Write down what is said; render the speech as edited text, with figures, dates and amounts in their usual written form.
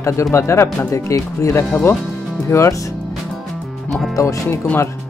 কাটাজোর বাজার আপনাদেরকে ঘুরিয়ে দেখাবো। ভিউয়ার্স, মহাত্মা অশ্বিনী কুমার।